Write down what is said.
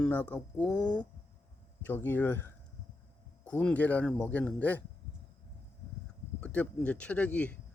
나갖고 저기를 구운 계란을 먹였는데, 그때 이제 체력이